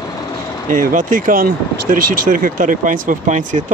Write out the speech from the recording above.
Watykan, 44 hektary państwo w państwie.